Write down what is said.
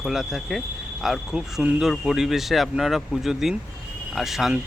খোলা থাকে। আর খুব সুন্দর পরিবেশে আপনারা পুজো দিন আর শান্তি।